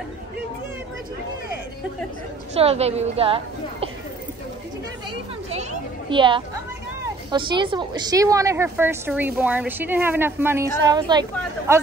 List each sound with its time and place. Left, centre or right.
2.5 s a woman's voice: centre
5.1 s a sound: centre
7.2 s a woman's voice: centre